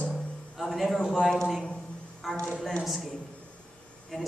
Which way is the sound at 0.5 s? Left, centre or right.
Centre.